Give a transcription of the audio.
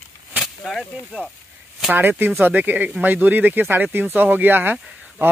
350। 350। देखिए मजदूरी देखिए 350 हो गया है।